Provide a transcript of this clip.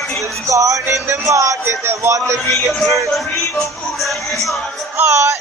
There's corn in the market, and what to be the first.